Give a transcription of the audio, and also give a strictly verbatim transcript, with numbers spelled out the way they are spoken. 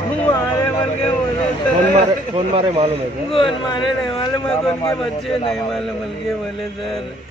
मारे बोल के बोले सर। कौन मारे कौन मारे मालूम है क्या? कौन मारे नहीं मालूम है, कौन के बच्चे नहीं मालूम बोल के बोले सर।